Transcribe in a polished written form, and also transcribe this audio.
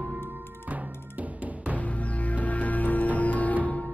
(no speech)